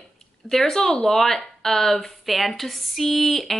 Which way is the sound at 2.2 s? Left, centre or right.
Centre.